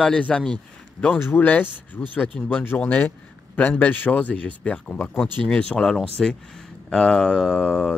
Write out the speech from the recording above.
Les amis, donc je vous laisse, je vous souhaite une bonne journée, plein de belles choses et j'espère qu'on va continuer sur la lancée.